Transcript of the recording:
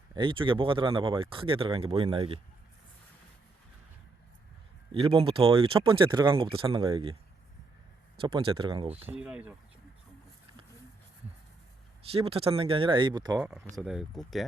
A 쪽에 뭐가 들어갔나 봐봐. 크게 들어간 게 뭐 있나 여기. 1번부터 여기 첫 번째 들어간 거부터 찾는 거야 여기. 첫 번째 들어간 거부터. C라이저가 좀 그런 것 같은데. C부터 찾는 게 아니라 A부터. 그래서 내가 꿀게.